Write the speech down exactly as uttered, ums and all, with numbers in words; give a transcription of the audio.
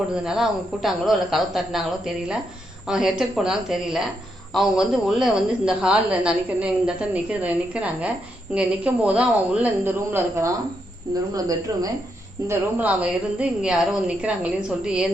போட்டதுனால அவங்க கூப்பிட்டாங்களோ இல்லை கதவு தட்டினாங்களோ தெரியல, அவன் ஹெட்செட் போட்டதாலும் தெரியல. அவங்க வந்து உள்ளே வந்து இந்த ஹாலில் நான் நிற்கிறேன், இந்த இடத்துல நிற்கிற நிற்கிறாங்க. இங்கே நிற்கும் போது அவன் உள்ளே இந்த ரூமில் இருக்கிறான். இந்த ரூமில் பெட்ரூமு, இந்த ரூமில் அவன் இருந்து இங்கே யாரோ வந்து நிற்கிறாங்களேன்னு சொல்லிட்டு ஏன்.